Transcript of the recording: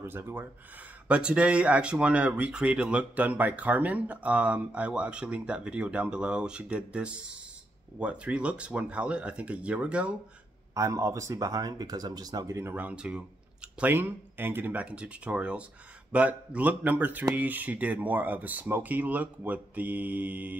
Everywhere. But today I actually want to recreate a look done by Carmen. I will actually link that video down below. She did this, what, three looks, one palette, I think a year ago. I'm obviously behind because I'm just now getting around to playing and getting back into tutorials. But look number three, she did more of a smoky look with the